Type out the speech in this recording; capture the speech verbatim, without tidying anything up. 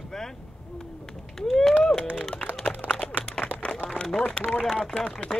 Event. Uh, North Florida Transportation.